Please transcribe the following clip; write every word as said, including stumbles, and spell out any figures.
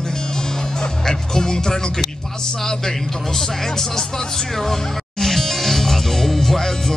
È come un treno che mi passa dentro senza stazione.